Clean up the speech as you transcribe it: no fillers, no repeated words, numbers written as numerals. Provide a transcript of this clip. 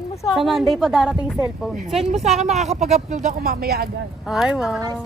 Sa Monday pa darating yung cellphone mo. Send mo sa akin, makakapag-upload ako mamaya agad. Ay, wow.